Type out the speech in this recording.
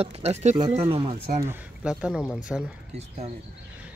Este plátano manzano. Plátano manzano. Aquí está, mira.